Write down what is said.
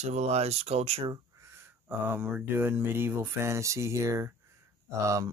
Civilized culture. We're doing medieval fantasy here.